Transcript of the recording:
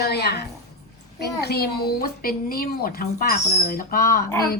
เลยอ่ะ เป็นครีมมูส เป็นนิ่มหมดทั้งปากเลย แล้วก็มี